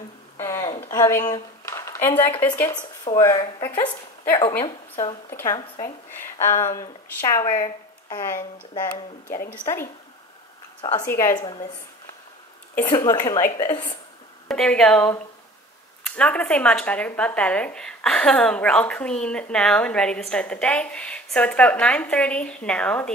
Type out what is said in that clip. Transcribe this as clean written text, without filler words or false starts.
And having Anzac biscuits for breakfast. They're oatmeal, so that counts, right? Shower, and then getting to study. So I'll see you guys when this isn't looking like this. But there we go. Not gonna say much better, but better. We're all clean now and ready to start the day. So it's about 9:30 now.